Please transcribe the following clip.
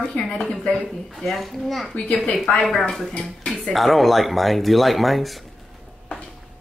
Over here and Eddie can play with you. Yeah. No. We can play 5 rounds with him. He said. I don't like mine. Do you like mine?